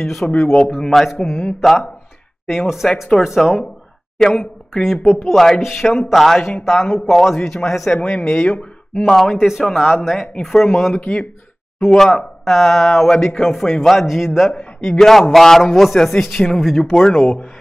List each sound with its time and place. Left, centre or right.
0.0 s a man's voice: centre
0.7 s a man's voice: centre
4.4 s a man's voice: centre
7.9 s a man's voice: left; by 9.3 s centre
9.3 s speech: centre
10.4 s a man's voice: centre
11.0 s speech: left
11.9 s a man's voice: centre
12.4 s a man's voice: centre
14.5 s a man's voice: centre
17.1 s speech: centre